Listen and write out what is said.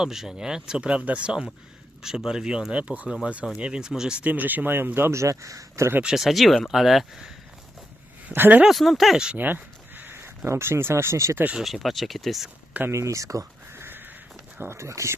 Dobrze, nie? Co prawda są przebarwione po chlomazonie, więc może z tym, że się mają dobrze, trochę przesadziłem, ale rosną też, nie? No pszenica na szczęście też rośnie. Patrzcie, jakie to jest kamienisko. O, tu jakiś